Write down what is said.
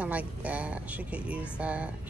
Like that. She could use that.